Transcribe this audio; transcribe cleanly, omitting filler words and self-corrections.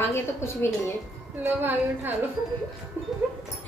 आगे तो कुछ भी नहीं है। लो भाभी उठा लो।